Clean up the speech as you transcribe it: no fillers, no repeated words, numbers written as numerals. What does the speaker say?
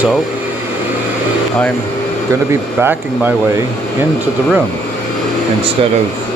So I'm going to be backing my way into the room instead of